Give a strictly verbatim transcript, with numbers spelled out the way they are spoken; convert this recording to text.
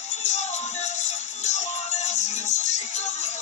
No one else, no one else can speak the